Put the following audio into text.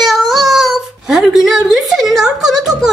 Of. Her gün her gün senin arkanı toparlıyorum.